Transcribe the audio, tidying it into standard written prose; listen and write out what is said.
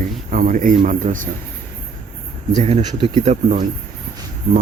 আমার এই মাদ্রাসা, যেখানে শুধু কিতাব নয়।